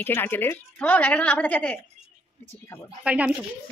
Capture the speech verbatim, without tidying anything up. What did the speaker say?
নারকেলের। ও, খাবো। পারি না, আমি খাবো।